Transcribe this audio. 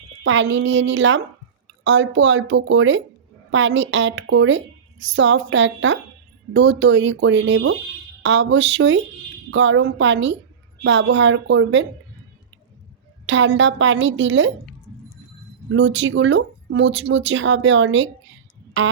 পানি নিয়ে নিলাম। অল্প অল্প করে পানি অ্যাড করে সফট একটা ডো তৈরি করে নেব। অবশ্যই গরম পানি ব্যবহার করবেন, ঠান্ডা পানি দিলে লুচিগুলো মুচমুচে হবে অনেক।